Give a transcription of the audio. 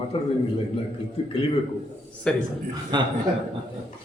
ಮಾತಾಡೋದೇನಿಲ್ಲ, ಇನ್ನು ಕಲಿಬೇಕು. ಸರಿ ಸರ್.